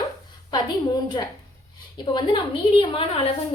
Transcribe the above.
13.5. இப்போ வந்து நான் மீடியமான அளவு.